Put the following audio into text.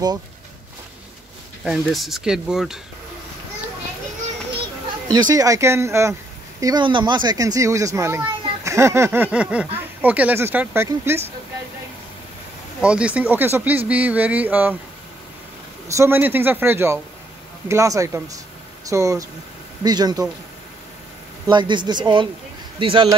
Ball and this skateboard. You see, I can even on the mask I can see who is smiling. Okay, let's start packing, please. All these things. Okay, so please be very, so many things are fragile, glass items, so be gentle. Like this all, these are like.